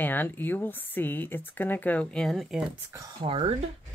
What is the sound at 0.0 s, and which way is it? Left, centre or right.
Speech, left.